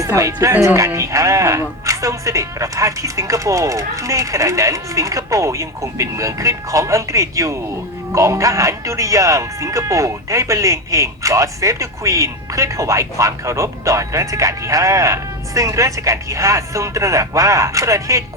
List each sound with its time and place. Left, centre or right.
0.0 s speech: right